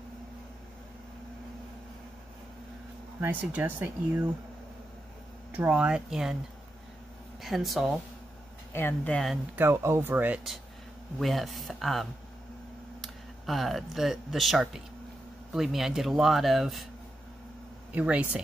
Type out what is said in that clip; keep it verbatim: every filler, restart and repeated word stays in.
And I suggest that you draw it in pencil and then go over it with um, uh, the, the Sharpie. Believe me, I did a lot of erasing.